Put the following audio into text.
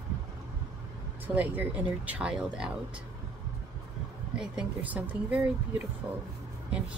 To let your inner child out. I think there's something very beautiful and